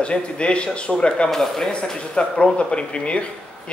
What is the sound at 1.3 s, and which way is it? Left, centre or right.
Speech, centre.